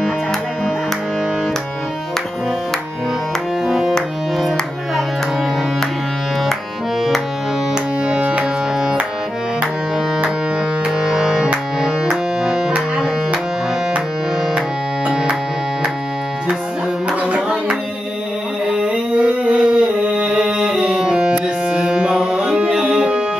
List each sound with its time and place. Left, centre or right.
3.6 s music: centre
8.1 s tabla: centre
11.0 s music: centre
17.3 s clapping: right
18.7 s music: centre